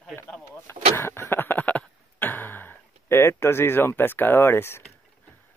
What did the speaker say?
Estos sí son pescadores.